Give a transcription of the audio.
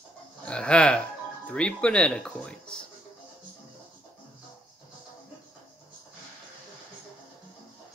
Aha! 3 banana coins.